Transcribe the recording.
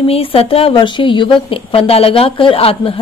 में 17 वर्षीय युवक ने फंदा लगाकर आत्महत्या।